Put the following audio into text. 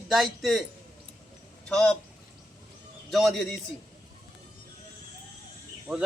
দায়িত্বে সব জমা দিয়ে দিয়েছি।